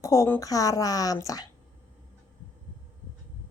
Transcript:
คงคารามจ้ะ